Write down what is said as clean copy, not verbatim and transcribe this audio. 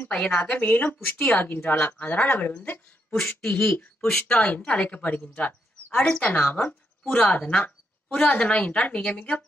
பயனாக மேலும் புஷ்டி ஆகின்றாளாம். அதனால் அவள் வந்து புஷ்டிஹி, புஷ்டா என்று அழைக்கப்படுகின்றாள். அடுத்த நாமம் புராதனா. புராதனா என்றால் மிக மிக